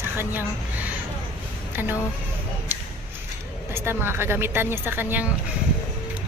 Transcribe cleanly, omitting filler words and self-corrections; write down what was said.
Sa kanyang ano, basta mga kagamitan niya sa kanyang.